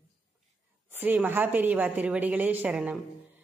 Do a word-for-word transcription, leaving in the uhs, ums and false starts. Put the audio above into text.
ஸ்ரீ மகாபெரிவா திருவடிகளே சரணம்.